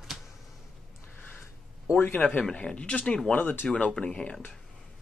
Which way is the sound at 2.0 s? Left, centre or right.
Left.